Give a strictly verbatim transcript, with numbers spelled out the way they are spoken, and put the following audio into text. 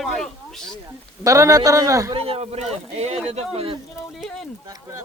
Tara na, tara na. Paborito niya, paborito niya. Eh, eh, dadok pa.